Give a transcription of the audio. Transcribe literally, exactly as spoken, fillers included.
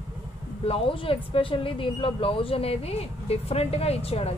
Blouse especially దీంట్లో blouse అనేది డిఫరెంట్గా ఇచ్చాడు.